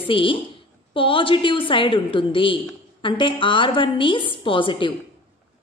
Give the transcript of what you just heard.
Positive side ఉంటుంది, అంటే R1 is positive.